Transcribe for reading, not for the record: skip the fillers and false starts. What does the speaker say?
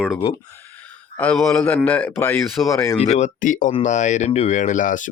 കൊടുക്കും. അതുപോലെ തന്നെ പ്രൈസ് പറയുന്നത് 21,000 രൂപയാണ് ലാസ്റ്റ്.